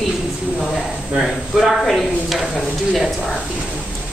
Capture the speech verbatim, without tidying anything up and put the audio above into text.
Fees, we know that. Right. But our credit unions aren't gonna do that to our people.